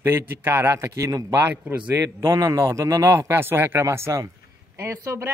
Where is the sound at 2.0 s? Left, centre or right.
Right.